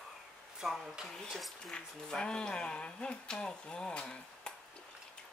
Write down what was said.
Phone, can you just please move out the way?